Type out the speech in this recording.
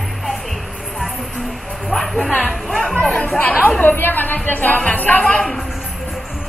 Na wo obi ama na kyerɛ sɛ.